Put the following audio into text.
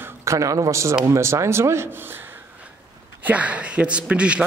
Keine Ahnung, was das auch immer sein soll. Ja, jetzt bin ich